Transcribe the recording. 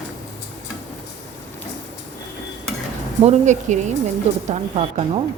முருங்கைக்கீரையும் வெந்துடுத்தான்னு பார்க்கணும்.